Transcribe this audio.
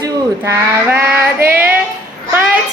થાવા દે. પછી.